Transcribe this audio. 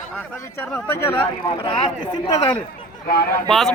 असा विचार नव्हता केला, पण आज ते सिद्ध झालं. बाज.